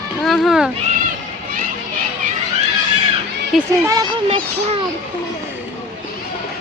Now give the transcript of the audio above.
ఆహా. మెట్లు ఆడుకున్నాను.